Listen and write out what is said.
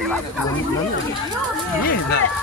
見えんな。